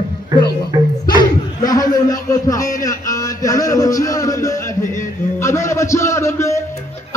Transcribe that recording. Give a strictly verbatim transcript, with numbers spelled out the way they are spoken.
La haula wala quwwata. A daina bacci ana dambe. A daina bacci ana dambe.